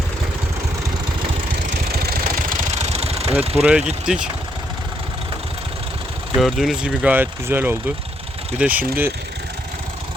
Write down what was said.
Evet, buraya gittik. Gördüğünüz gibi gayet güzel oldu. Bir de şimdi.